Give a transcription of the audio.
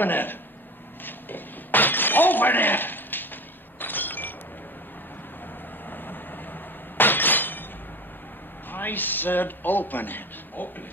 Open it! Open it! I said open it. Open it.